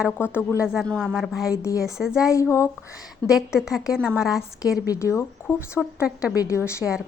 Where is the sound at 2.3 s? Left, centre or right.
Left.